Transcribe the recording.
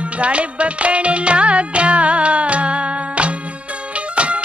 गाल बकण लाग्या।